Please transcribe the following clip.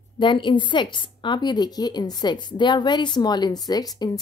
Then insects, आप ये देखिए insects, they are very small insects.